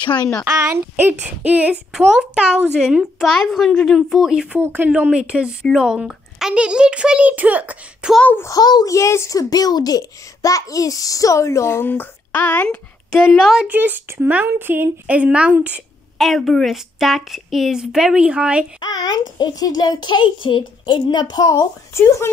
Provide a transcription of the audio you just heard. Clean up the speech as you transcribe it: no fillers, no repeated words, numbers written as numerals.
China, and it is 12,544 kilometers long. And it literally took 12 whole years to build it. That is so long. And the largest mountain is Mount Everest. That is very high, and it is located in Nepal,